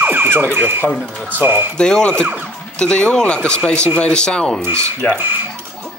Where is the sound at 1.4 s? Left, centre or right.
Right.